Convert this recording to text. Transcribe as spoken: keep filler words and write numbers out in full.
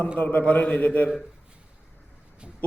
ব্যাপারে নিজেদের।